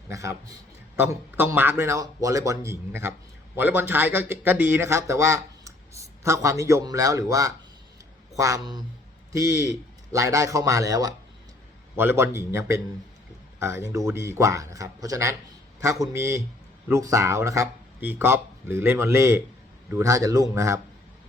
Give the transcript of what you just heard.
นะครับ ต้อง mark ด้วยนะวอลเลย์บอลหญิงนะครับวอลเลย์บอลชายก็ดีนะครับ แต่ว่า ถ้าความนิยมแล้วหรือว่า ความที่รายได้เข้ามาแล้วอะ วอลเลย์บอลหญิงยังดูดีกว่านะครับ เพราะฉะนั้นถ้าคุณมีลูกสาวนะครับ ตีกอล์ฟหรือเล่นวอลเลย์ดูท่าจะรุ่งนะครับ